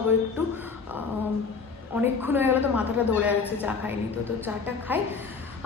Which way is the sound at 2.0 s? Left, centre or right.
Centre.